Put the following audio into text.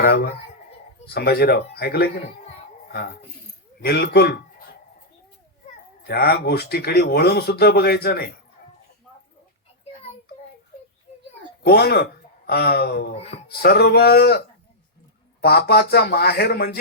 करावं. संभाजीराव, ऐकलंय की नाही? हा, बिलकुल त्या गोष्टीकडे वळून सुद्धा बघायचं नाही. कोण सर्व पापाचा माहेर म्हणजे.